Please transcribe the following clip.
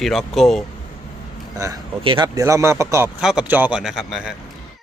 Sirocco โอเคครับ เดี๋ยวเรามาประกอบเข้ากับจอก่อนนะครับมาฮะ